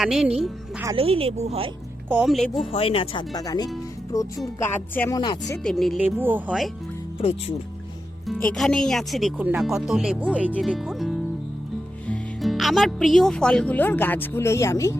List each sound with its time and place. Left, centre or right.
0.0 s speech: centre
0.9 s speech: right
2.0 s speech: centre
2.7 s speech: left
5.6 s speech: centre
7.2 s speech: left
8.3 s speech: centre